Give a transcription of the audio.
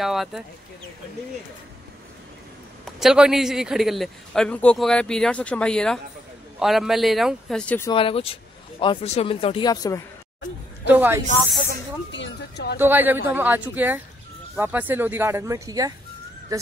क्या बात है। चल कोई नहीं, ये खड़ी कर ले। और अभी हम कोक वगैरह पी रहे हैं और सक्षम भाई ये रहा, और अब मैं ले रहा हूँ चिप्स वगैरह कुछ, और फिर से मिलता हूँ, ठीक है आपसे मैं। तो गाइस अभी तो हम आ चुके हैं वापस से लोधी गार्डन में, ठीक है।